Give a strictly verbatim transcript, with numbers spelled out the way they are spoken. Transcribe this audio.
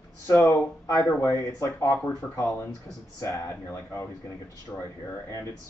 So either way, it's like awkward for Collins 'cause it's sad, and you're like, oh, he's gonna get destroyed here. And it's